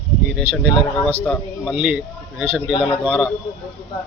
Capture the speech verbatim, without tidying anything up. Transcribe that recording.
ఈ ration dealer వ్యవస్థ మళ్ళీ రేషన్ డీలర్ల ద్వారా.